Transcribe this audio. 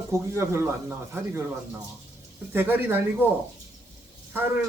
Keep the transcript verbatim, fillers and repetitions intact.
고기가 별로 안 나와. 살이 별로 안 나와. 그래서 대가리 날리고 살을.